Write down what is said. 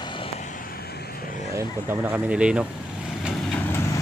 So ayun, punta muna kami ni Lino.